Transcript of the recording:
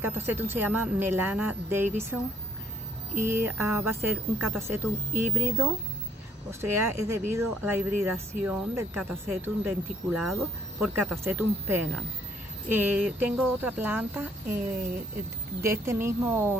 Catasetum se llama Melana Davison y va a ser un Catasetum híbrido, o sea, es debido a la hibridación del Catasetum denticulado por Catasetum pennant. Tengo otra planta de este mismo